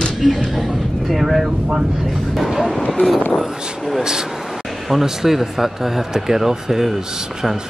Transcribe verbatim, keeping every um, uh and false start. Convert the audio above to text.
Eastbourne zero one six. Oh gosh, Lewis. Honestly, the fact I have to get off here is transfer.